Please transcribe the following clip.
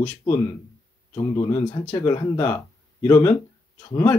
50분 정도는 산책을 한다 이러면 정말